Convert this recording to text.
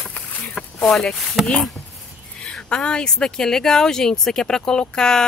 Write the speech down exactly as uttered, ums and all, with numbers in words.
Olha aqui. Ah, isso daqui é legal, gente. Isso aqui é pra colocar.